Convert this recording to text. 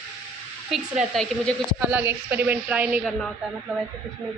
Fix रहता है कि मुझे कुछ अलग एक्सपेरिमेंट ट्राई नहीं करना होता है, मतलब ऐसे कुछ नहीं।